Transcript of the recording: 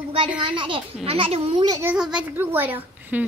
Bergaduh dengan anak dia. Anak dia mulut dia sampai keluar dah.